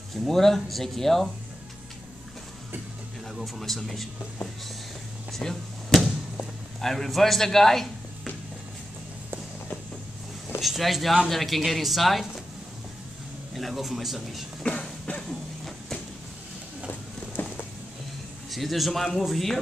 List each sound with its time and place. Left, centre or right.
0.1 s speech: centre
3.3 s speech: centre
5.3 s speech: centre
10.6 s speech: centre
13.6 s speech: centre
14.6 s a sound: left
15.2 s a sound: centre
17.4 s a sound: left
18.5 s speech: centre